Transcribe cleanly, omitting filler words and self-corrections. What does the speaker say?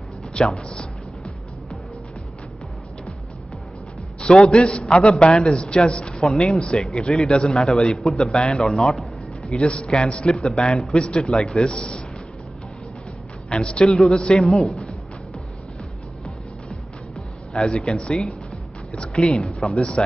Jumps. So this other band is just for namesake. It really doesn't matter whether you put the band or not. You just can slip the band, twist it like this, and still do the same move. As you can see, it's clean from this side.